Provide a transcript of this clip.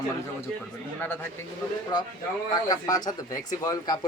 যোগাযোগ করবেন। ওনারা থাকবে কিন্তু পাক্কা 5 হাত ফ্লেক্সিবল কাপড়।